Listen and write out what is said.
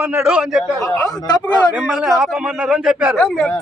అన్నాడు అని చెప్పారు. తప్పు కదా. మిమ్మల్ని ఆపమన్నారు అని చెప్పారు.